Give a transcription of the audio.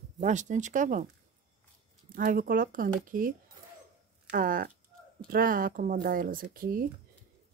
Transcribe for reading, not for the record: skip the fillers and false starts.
Bastante carvão. Aí, vou colocando aqui pra acomodar elas aqui.